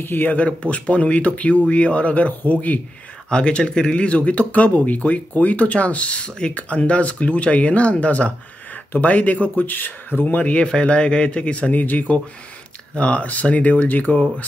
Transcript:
कि अगर पोस्टपोन हुई तो क्यों हुई, और अगर होगी आगे चल के रिलीज़ होगी तो कब होगी। कोई तो चांस, एक अंदाज़, क्लू चाहिए ना, अंदाज़ा। तो भाई देखो, कुछ रूमर ये फैलाए गए थे कि सनी देओल जी को।